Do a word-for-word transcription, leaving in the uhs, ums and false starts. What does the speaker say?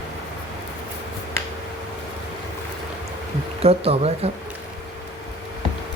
ก็ตอบอะไรครับ